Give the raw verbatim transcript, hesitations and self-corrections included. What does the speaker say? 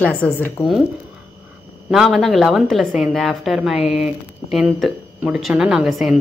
Classes இருக்கும். நான் வந்து அங்கே லெவன்த்தில் சேர்ந்தேன். After my tenth முடிச்சோன்னே நாங்கள் சேர்ந்தோம்.